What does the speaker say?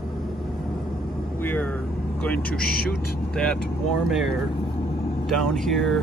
We are going to shoot that warm air down here.